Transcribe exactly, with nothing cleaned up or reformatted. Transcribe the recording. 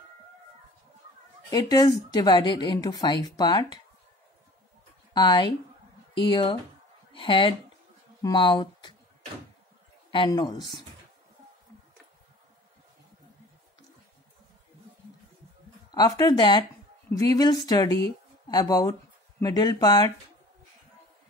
It is divided into five parts: eye, ear, head, mouth and nose. After that, we will study about middle part.